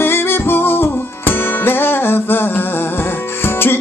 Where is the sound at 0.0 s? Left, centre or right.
Left.